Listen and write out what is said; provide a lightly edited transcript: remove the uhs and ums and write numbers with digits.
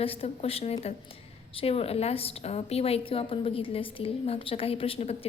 जास्त क्वेश्चन येतात. Last PYQ आपण बघितले असतील, मागच्या काही प्रश्नपत्रिका.